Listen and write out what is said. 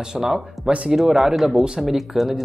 Nacional vai seguir o horário da Bolsa Americana de